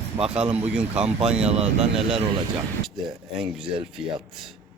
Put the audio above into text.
Bakalım bugün kampanyalarda neler olacak. İşte en güzel fiyat.